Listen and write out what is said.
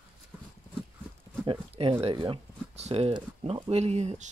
Yeah, there you go. It's not really a